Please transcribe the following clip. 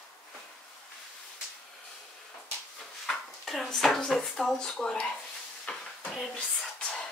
Trebam sad uzeti stolicu gore, prebrisat.